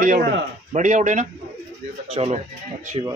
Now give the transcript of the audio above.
बढ़िया उड़े, बढ़िया उड़े ना, चलो अच्छी बात।